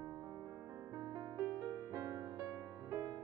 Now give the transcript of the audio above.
(no speech)